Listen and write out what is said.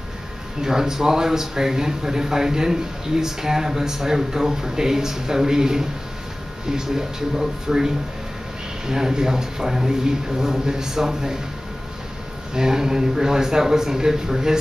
Drugs while I was pregnant, but if I didn't use cannabis, I would go for days without eating, usually up to about 3, and then I'd be able to finally eat a little bit of something. And I realized that wasn't good for his